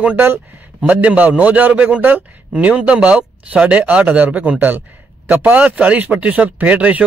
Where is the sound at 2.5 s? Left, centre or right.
Right.